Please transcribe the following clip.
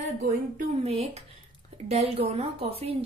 We are going to make Dalgona coffee in